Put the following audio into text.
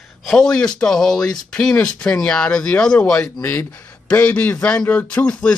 Holiest of holies, penis pinata, the other white meat, baby vendor, toothless.